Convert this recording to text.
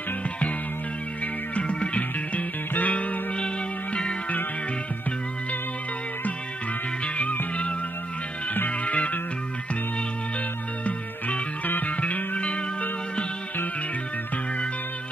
(no speech)